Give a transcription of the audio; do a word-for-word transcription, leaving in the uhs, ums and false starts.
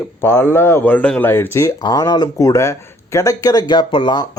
பல வருடங்கள் ஆயிடுச்சு. ஆனாலும் கூட கிடைக்கிற கேப்பெல்லாம்.